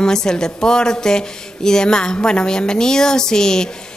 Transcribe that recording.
Es el deporte y demás. Bueno, bienvenidos y